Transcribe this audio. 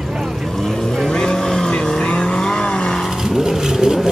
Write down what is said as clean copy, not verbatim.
Brandon on pit stand.